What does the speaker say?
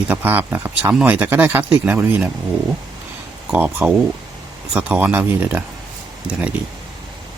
สภาพนะครับช้ำหน่อยแต่ก็ได้คลาสสิกนะคุณพี่นะโอ้โห กรอบเขา สะท้อนนะพี่เดี๋ยว ยังไงดี